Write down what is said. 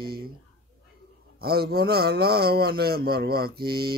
Hasbunallahu wa ni'mal wakil.